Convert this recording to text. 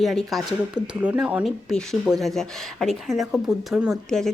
আর এই কাচের ওপর ধুলো না অনেক বেশি বোঝা যায়। আর এখানে দেখো বুদ্ধর মূর্তি আছে।